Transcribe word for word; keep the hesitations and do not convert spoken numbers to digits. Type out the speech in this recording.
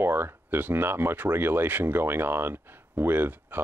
There's not much regulation going on with uh,